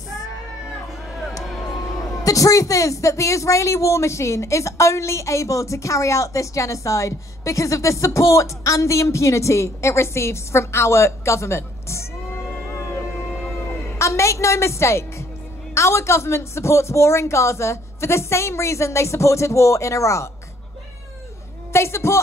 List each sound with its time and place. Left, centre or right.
2.2 s a woman's voice: left
12.6 s a sound: left
13.6 s music: left
15.7 s a woman's voice: left
21.7 s a man's voice: left